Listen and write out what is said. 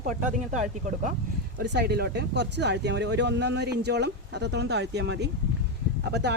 പൊട്ടാതിങ്ങനെ താഴ്ത്തി കൊടുക്കുക. ഒരു സൈഡിലോട്ട് കുറച്ച് താഴ്ത്തിയാൽ മതി, ഒരു 1.5 ഇഞ്ചോളം അത്രത്തോളം താഴ്ത്തിയാൽ മതി. അപ്പോൾ.